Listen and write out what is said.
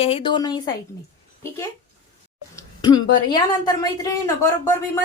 आहे दोनही साईडने. ठीक आहे. बरं, यानंतर मैत्रिणीनं बरोबर मी.